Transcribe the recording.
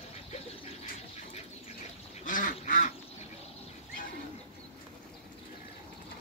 (no speech)